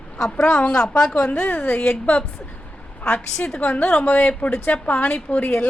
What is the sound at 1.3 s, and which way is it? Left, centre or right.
A woman's voice, left.